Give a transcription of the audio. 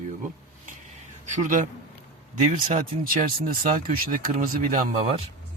Bu. Şurada devir saatinin içerisinde sağ köşede kırmızı bir lamba var.